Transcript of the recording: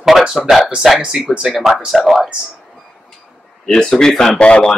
Products from that for Sanger sequencing and microsatellites. Yeah, so we found Bioline